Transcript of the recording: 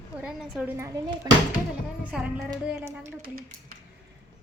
पोरांना सोडून आलेले आहे, पण आज काय झालं काय नाही, सारंगला रडू यायला लागलं होतं लई.